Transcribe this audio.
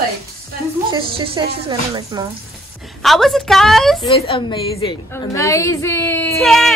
She said she's gonna make more. How was it, guys? It was amazing. Amazing.